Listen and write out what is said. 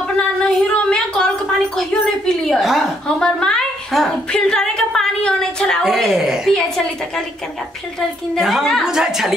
अपना नहिरो में कल के पानी कहियो नहीं पीलियै। हमर माय फिल्टरे के पानी अनै छला, ओ पियै छली त कहली कनका फिल्टर किन देबै ना। हम बुझै छली।